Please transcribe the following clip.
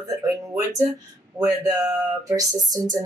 In wood with a persistent and